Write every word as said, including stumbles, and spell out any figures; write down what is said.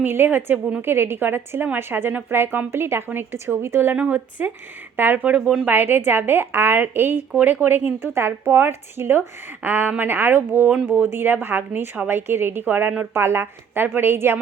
মিলে হচ্ছে বুনুকে রেডি করাচ্ছিলাম, আর সাজানো প্রায় কমপ্লিট। এখন একটু ছবি তোলানো হচ্ছে, তারপরে বোন বাইরে যাবে। আর এই করে করে কিন্তু তারপর ছিল মানে আরও বোন বৌদিরা ভাগ্নি সবাইকে রেডি করানোর পালা। তারপর এই যে আমার।